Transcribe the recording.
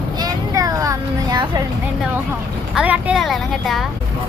എന്റെ അന്ന് ഞാൻ ഫ്രണ്ടിന്റെ മുഖം അത് കട്ട് ചെയ്ത് കളയണം കേട്ടാ.